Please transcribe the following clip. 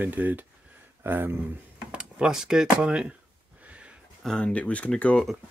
Painted blast gates on it, and it was going to go